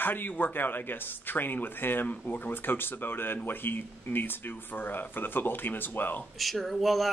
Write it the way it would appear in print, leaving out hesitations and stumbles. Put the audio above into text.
How do you work out, I guess, training with him, working with Coach Sabota, and what he needs to do for the football team as well? Sure. Well,